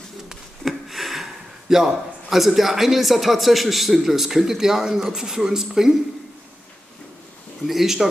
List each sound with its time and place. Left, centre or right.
0.3 s speech: centre
7.6 s speech: centre